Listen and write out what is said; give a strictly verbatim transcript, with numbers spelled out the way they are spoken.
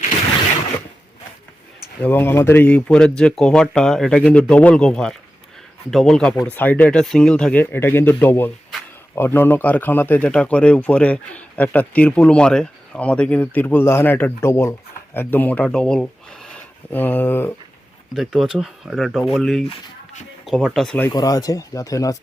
এবং আমাদের এই উপরের যে কভারটা, এটা কিন্তু double cover, double কাপড়। সাইডে এটা সিঙ্গেল থাকে, এটা কিন্তু ডবল। অন্য অন্য কারখানাতে যেটা করে উপরে একটা তিরপুল মারে, আমাদের কিন্তু তিরপুল দেওয়া হয় না, এটা ডবল, একদম মোটা ডবল। দেখতে পাচ্ছ, এটা ডবলই কভারটা সেলাই করা আছে যাতে না।